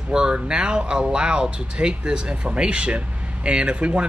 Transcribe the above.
We're now allowed to take this information, and if we wanted